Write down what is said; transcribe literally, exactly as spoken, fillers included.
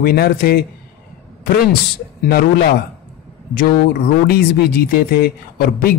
Winner थे Prince Narula, जो Roadies भी जीते थे और बिग।